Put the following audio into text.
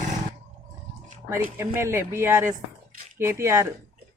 మరి MLA BRS KTR.